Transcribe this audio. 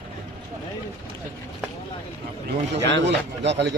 200 बोला, जा खाली.